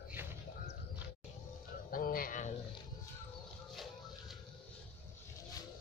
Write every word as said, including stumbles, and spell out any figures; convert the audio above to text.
Tengah.